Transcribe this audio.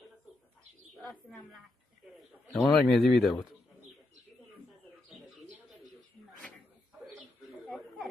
Azt nem látja. Ja, majd megnézi videót.